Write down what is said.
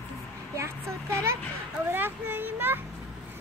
Játszóteret a barátnőimmel.